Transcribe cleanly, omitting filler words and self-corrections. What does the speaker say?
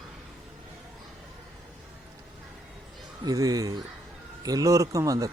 இது எல்லோருக்கும் அந்த